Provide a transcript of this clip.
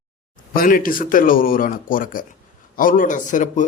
18 சித்தரில் ஒருவரான கோரக்கர் அவர்களோட சிறப்பு.